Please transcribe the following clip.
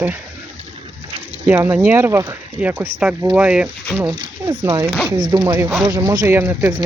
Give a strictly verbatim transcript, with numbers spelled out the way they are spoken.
Я на нервах, якось так буває, ну, не знаю, щось думаю, боже, може, я не те.